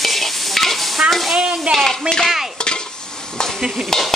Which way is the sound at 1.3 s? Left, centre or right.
Centre.